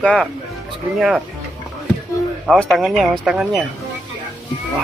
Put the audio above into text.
Kak, es krimnya. Awas tangannya, awas tangannya.